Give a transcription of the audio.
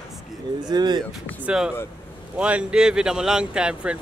You see me? So, one David, I'm a long time friend.